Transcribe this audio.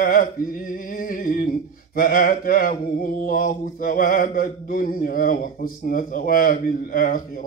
الكافرين. فآتاهم الله ثواب الدنيا وحسن ثواب الآخرة.